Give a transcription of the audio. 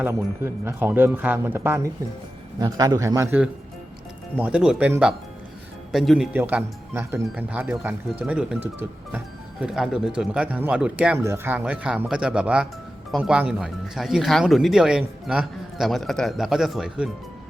ละมุนขึ้นนะของเดิมคางมันจะป้านนิดนึงนะการดูดไขมันคือ หมอจะดูดเป็นแบบ เป็น unit เดียวกันนะเป็น part เดียวกัน คือจะไม่ดูดเป็นจุดๆนะคือการดูดเป็นจุดมันก็ทำให้หมอดูดแก้มเหลือคางไว้คางมันก็จะแบบว่ากว้างๆอยู่หน่อยนึงใช่จริงคางมันดูดนิดเดียวเองนะแต่มันก็จะสวยขึ้น